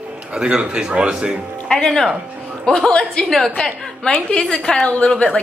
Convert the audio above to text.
Are they going to taste all the same? I don't know. We'll let you know. Mine tasted kind of a little bit like